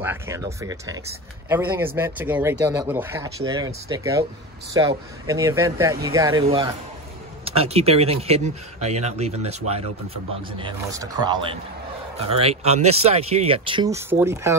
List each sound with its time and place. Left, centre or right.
0.0 s speech: centre